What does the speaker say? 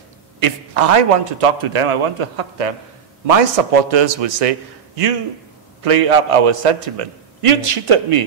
If I want to talk to them, I want to hug them, my supporters would say, you play up our sentiment. You cheated me.